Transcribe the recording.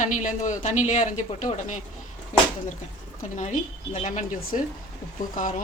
தண்ணியிலே அரைஞ்சி போட்டு உடனே எடுத்துகிட்டு வந்திருக்கேன். கொஞ்ச நாழி இந்த லெமன் ஜூஸு, உப்பு, காரம்.